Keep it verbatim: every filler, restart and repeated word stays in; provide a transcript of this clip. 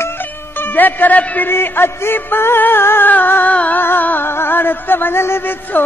जेकर पिरी अची पाण त वञनि।